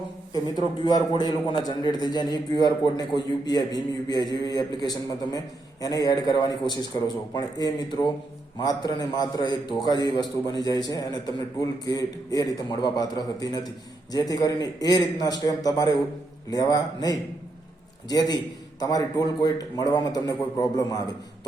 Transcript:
કે મિત્રો, QR code એ લોકોના જનરેટ થઈ જાય અને એ ક્યુઆર કોડને કોઈ યુપીઆઈ, ભીમ યુપીઆઈ જેવી એપ્લિકેશનમાં તમે એને એડ કરવાની કોશિશ કરો છો, પણ એ મિત્રો માત્ર ને માત્ર એક ધોકા જેવી વસ્તુ બની જાય છે અને તમને ટૂલ કીટ એ રીતે મળવા પાત્ર થતી નથી. જેથી કરીને એ રીતના સ્ટેપ તમારે લેવા નહીં, જેથી તમારી ટૂલ કીટ મળવામાં તમને કોઈ પ્રોબ્લેમ આવે. તો.